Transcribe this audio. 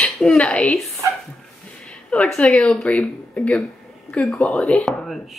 Nice. It looks like it'll be good quality.